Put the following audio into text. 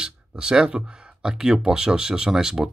tá certo? Aqui eu posso acionar esse botão.